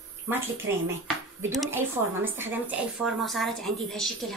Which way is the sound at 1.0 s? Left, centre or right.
Centre.